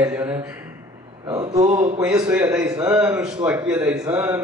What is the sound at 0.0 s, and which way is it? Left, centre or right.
A man's voice, centre.